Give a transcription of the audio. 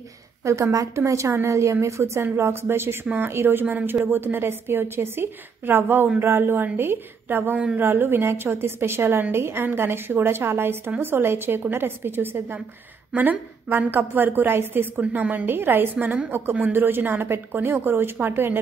Welcome back to my channel Yummy Foods and Vlogs by Sushma. ఈరోజు మనం చూడబోతున్న recipe వచ్చేసి రవ్వ ఉండ్రాళ్ళు అండి. రవ్వ ఉండ్రాళ్ళు వినాయక చవితి స్పెషల్ అండి. అండ్ గణేష్కి కూడా చాలా ఇష్టము. సో లేట్ చేయకుండా రెసిపీ చూసేద్దాం. మనం 1 కప్ వరకు రైస్ తీసుకుంటున్నామండి. రైస్ మనం ఒక ముందు రోజు నానబెట్టుకొని ఒక రోజు పాటు ఎండ